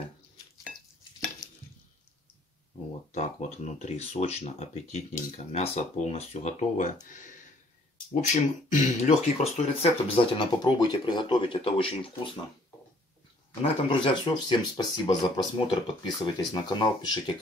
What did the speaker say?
Вот так вот внутри сочно, аппетитненько. Мясо полностью готовое. В общем, легкий и простой рецепт. Обязательно попробуйте приготовить. Это очень вкусно. А на этом, друзья, все. Всем спасибо за просмотр. Подписывайтесь на канал, пишите.